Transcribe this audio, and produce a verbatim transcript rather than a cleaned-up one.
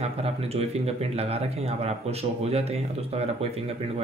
यहाँ पर आपने जो भी फिंगरप्रिंट लगा रखे हैं यहाँ पर आपको शो हो जाते हैं। और दोस्तों अगर आप कोई फिंगरप्रिंट को